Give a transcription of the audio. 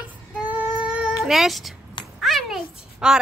Next. Orange.